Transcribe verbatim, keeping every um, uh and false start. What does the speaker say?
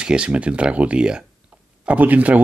Σχέση με την τραγωδία. Από την τραγωδία.